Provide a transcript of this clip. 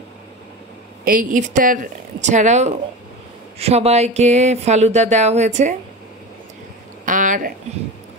এই ইফতার ছাড়াও সবাইকে ফালুদা দেওয়া হয়েছে। আর।